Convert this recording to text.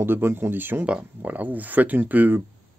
De bonnes conditions, bah voilà, vous faites une